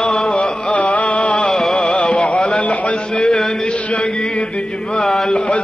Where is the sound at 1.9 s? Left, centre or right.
Left.